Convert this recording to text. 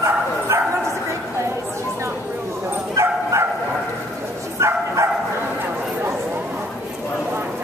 It's a great place. She's not real. She's.